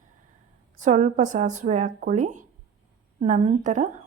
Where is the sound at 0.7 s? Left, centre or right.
Right.